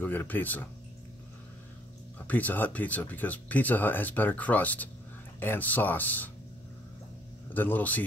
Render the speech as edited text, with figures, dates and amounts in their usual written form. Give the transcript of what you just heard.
Go get a pizza. A Pizza Hut pizza, because Pizza Hut has better crust and sauce than Little